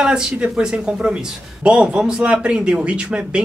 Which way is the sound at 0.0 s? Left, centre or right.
Centre.